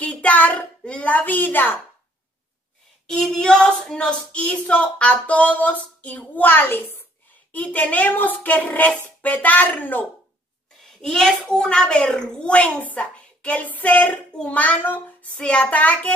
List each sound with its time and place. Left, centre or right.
0.0 s a child's voice: left
3.2 s speech: centre; by 7.1 s left
7.5 s speech: left
11.0 s a child's voice: centre; by 16.1 s left